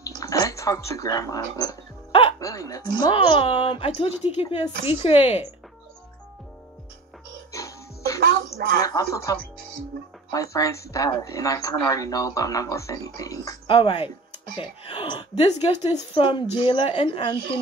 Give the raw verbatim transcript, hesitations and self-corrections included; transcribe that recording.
I talked to Grandma, but ah, really nothing. Mom, I told you to keep it a secret. About that. I also talked to my friend's dad, and I kind of already know, but I'm not gonna say anything. All right. Okay. This gift is from Jayla and Anthony.